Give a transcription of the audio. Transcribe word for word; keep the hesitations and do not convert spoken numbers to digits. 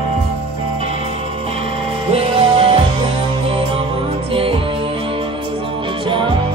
Well, I gambled all my days on a job.